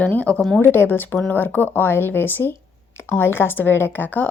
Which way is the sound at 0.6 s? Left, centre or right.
Left.